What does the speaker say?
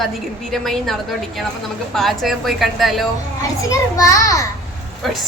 അതിഗംഭീരമായി നടന്നുകൊണ്ടിരിക്കുകയാണ്. അപ്പൊ നമുക്ക് പാചകം പോയി കണ്ടാലോ? അടിച്ചു വാ.